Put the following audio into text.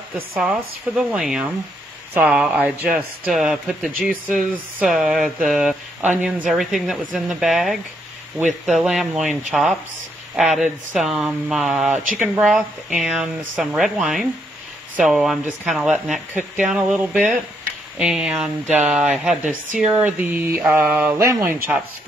The sauce for the lamb. So I just put the juices, the onions, everything that was in the bag with the lamb loin chops. Added some chicken broth and some red wine. So I'm just kind of letting that cook down a little bit. And I had to sear the lamb loin chops.